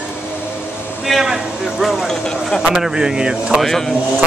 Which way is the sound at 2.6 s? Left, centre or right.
Centre.